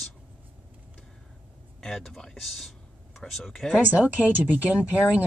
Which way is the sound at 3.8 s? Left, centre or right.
Right.